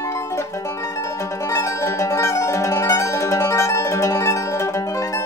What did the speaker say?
(no speech)